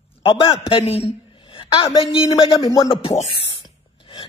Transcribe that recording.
Ɔbaa panin a manyin ne manya me menopause.